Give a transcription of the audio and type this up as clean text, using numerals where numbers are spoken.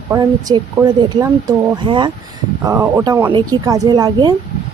আমি চেক করে দেখলাম, তো হ্যাঁ, ওটা অনেকই কাজে লাগে।